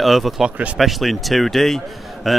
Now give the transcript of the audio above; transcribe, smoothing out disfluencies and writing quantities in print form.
Overclocker, especially in 2D.